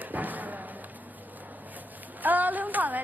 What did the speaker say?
เออลืมถอดแว่น